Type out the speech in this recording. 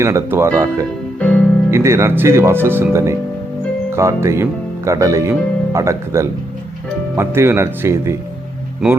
நடத்துவாராக. இன்றைய நற்செய்தி வாச சிந்தனை: காற்றையும் கடலையும் அடக்குதல். மத்தேயு நற்செய்தி நூல்.